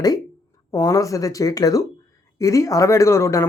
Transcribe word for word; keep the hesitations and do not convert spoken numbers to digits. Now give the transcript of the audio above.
Owners అయితే చేయట్లేదు. ఇది అరవై అడుగుల రోడ్డు.